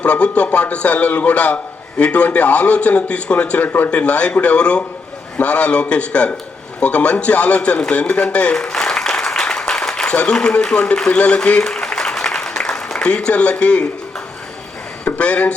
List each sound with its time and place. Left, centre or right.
0.0 s a man's voice: left
8.5 s applause: centre
10.2 s a man's voice: centre
11.7 s a sound: centre
15.0 s speech: left